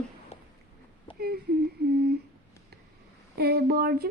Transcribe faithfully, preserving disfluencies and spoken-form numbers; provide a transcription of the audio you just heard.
E, borcu.